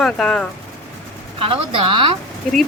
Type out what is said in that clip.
కలవద్దా? ఇరిగి.